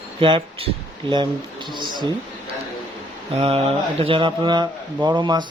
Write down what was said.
Craft ল্যাম্পসি। এটা যারা আপনারা বড় মাছ।